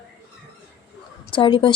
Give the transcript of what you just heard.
চারিপাশে।